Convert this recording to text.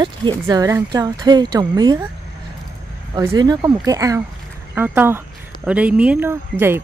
Đất hiện giờ đang cho thuê trồng mía. Ở dưới nó có một cái ao, ao to. Ở đây mía nó dày.